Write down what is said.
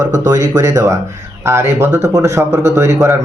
তৈরি করে দেওয়া। আর এই বন্ধুত্বপূর্ণ সম্পর্ক তৈরি করার।